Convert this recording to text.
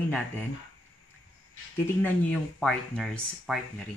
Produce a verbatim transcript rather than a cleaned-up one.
Natin, titingnan nyo yung partners, partnering.